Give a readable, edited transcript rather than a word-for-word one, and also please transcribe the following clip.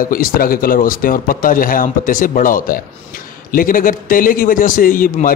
कोई इस तरह के कलर हो सकते हैं और पत्ता जो है आम पत्ते से बड़ा होता है। लेकिन अगर तेले की वजह से ये बीमारी।